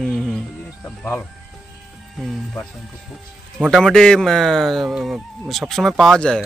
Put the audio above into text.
ওই জিনিসটা ভালো। ডিপার্টমেন্টও খুব মোটামুটি সবসময় পাওয়া যায়।